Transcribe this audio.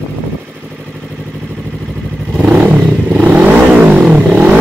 (no speech)